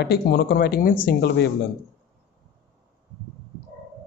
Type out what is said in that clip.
Monochromatic means single wavelength.